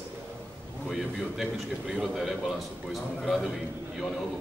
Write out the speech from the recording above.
Koji je bio tehničke prirode, rebalans u koji smo ugradili i one odluke.